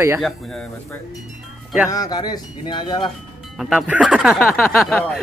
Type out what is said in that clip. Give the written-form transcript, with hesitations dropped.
Ya? Ya, punya MSP. Ya. Pokoknya Karis, gini aja lah. Mantap.